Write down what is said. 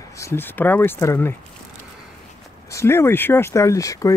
С правой стороны. Слева еще остались кое.